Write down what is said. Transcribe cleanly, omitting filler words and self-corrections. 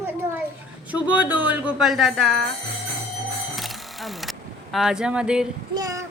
শুভ দোল গোপাল দাদা। আজ আমাদের।